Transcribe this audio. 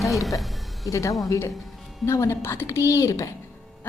தான் இருப்பேன். இதுதான் உன் வீடு. நான் உன்னை பார்த்துக்கிட்டே இருப்பேன்.